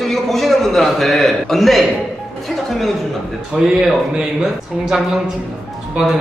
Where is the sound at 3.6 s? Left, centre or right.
Centre.